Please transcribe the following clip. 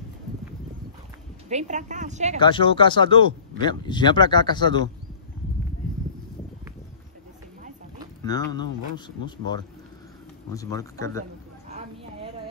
Vem pra cá, chega. Cachorro caçador. Vem pra cá, caçador. Quer descer mais ali? Não, não, vamos embora. Vamos embora que eu quero... A minha era.